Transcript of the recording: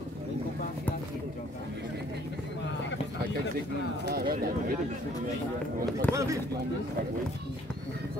Aí quer dizer que não. Ah, é verdade.